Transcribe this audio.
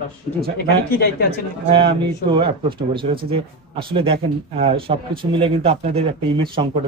এখানে কি দায়িত্বে আছেন? হ্যাঁ, আমি তো এক প্রশ্ন করি, সেটা হচ্ছে যে আসলে দেখেন সবকিছু মিলে কিন্তু আপনাদের একটা ইমেজ সংকটের।